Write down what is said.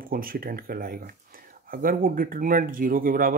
Constituent कहलाएगा। अगर वो डिटर्मिनेंट जीरो के बराबर।